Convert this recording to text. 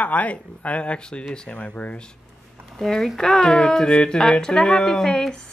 I actually do say my prayers. There he goes. Up to the happy face.